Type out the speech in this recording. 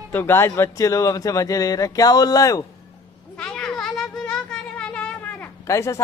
तो गाइस बच्चे लोग हमसे मजे ले रहे हैं। क्या बोल रहे हो? साइकिल वाला ब्लॉग आने वाला है हमारा। कैसा?